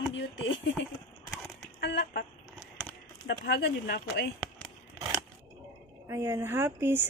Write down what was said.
Beauty. Alapak. Daphagan yun na ako eh. Ayan, happy.